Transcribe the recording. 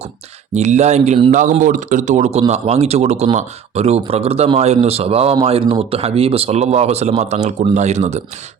ഇല്ല എങ്കിൽ ഉണ്ടാകുമ്പോൾ എടുത്തു കൊടുക്കുന്ന, വാങ്ങിച്ചു കൊടുക്കുന്ന ഒരു പ്രകൃതമായിരുന്നു, സ്വഭാവമായിരുന്നു മുത്തു ഹബീബ് സല്ലല്ലാഹു അലൈഹി വസല്ലമ തങ്ങൾക്കുണ്ടായിരുന്നത്.